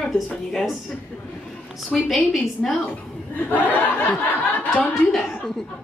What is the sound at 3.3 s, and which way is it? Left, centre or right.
Speech, left.